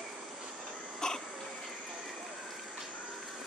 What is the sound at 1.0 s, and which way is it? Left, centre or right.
Throat clearing, centre.